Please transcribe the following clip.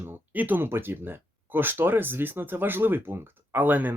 І тому подібне. Кошторис, звісно, це важливий пункт, але не